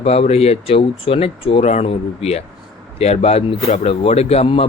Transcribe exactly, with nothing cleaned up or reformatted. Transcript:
ભાવ રહ્યા ચૌદસો ને ચોરાણું રૂપિયા. ત્યારબાદ મિત્રો, આપણે વડગામમાં.